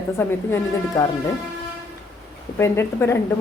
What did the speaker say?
സമയത്ത് ഞാനിത് എടുക്കാറുണ്ട്. ഇപ്പോൾ എന്റെ അടുത്ത് ഇപ്പോൾ രണ്ട്